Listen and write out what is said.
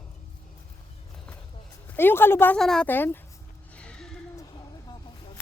Eh, yung kalubasa natin.